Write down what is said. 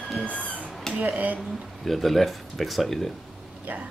His rear end. Yeah, the left backside, is it? Yeah.